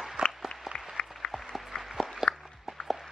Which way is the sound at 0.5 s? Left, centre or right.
Left.